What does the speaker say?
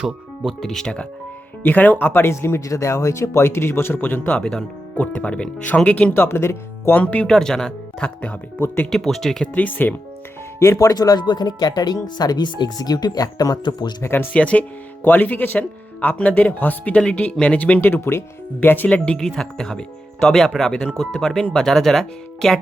32 টাকা। এখানেও upper age limit যেটা দেওয়া হয়েছে, 35 বছর পর্যন্ত আবেদন করতে পারবেন। সঙ্গে কিন্তু আপনাদের কম্পিউটার জানা থাকতে হবে। প্রত্যেকটি পোস্টের ক্ষেত্রেই সেম। এরপরে চলে আসবো এখানে catering service executive, একটা মাত্র পোস্ট ভ্যাকান্সি আছে। কোয়ালিফিকেশান আপনাদের হসপিটালিটি ম্যানেজমেন্টের উপরে ব্যাচেলার ডিগ্রি থাকতে হবে, তবে আপনারা আবেদন করতে পারবেন। বা যারা যারা।